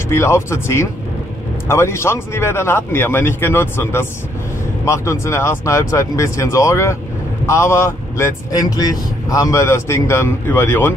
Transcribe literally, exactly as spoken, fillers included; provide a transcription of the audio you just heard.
Spiel aufzuziehen. Aber die Chancen, die wir dann hatten, die haben wir nicht genutzt und das macht uns in der ersten Halbzeit ein bisschen Sorge. Aber letztendlich haben wir das Ding dann über die Runden.